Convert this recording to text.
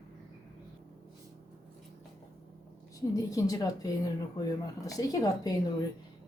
Şimdi ikinci kat peynirini koyuyorum arkadaşlar. İki kat peynir oluyor.